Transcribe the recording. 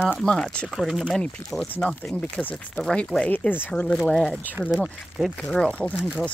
Not much, according to many people, it's nothing because it's the right way, is her little edge, her little, good girl. Hold on, girls.